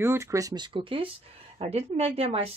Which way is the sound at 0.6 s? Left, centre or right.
Right.